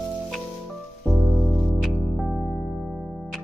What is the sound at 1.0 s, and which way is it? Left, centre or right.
Music, centre.